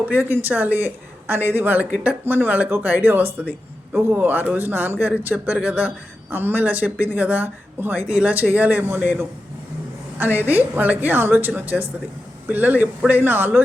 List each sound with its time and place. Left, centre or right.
0.1 s speech: right
6.3 s speech: right
8.0 s speech: centre